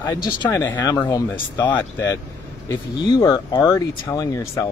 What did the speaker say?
I'm just trying to hammer home this thought that if you are already telling yourself